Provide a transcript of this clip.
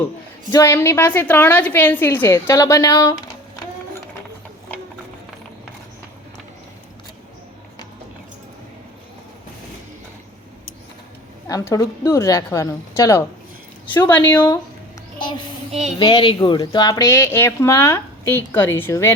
જો, એમની પાસે ત્રણ જ પેન્સિલ છે. ચલો, બનાવો. આમ થોડુંક દૂર રાખવાનું. ચલો, શું બન્યું? Very good. તો આપણે એફમાં ટીક કરીશું. વેરી.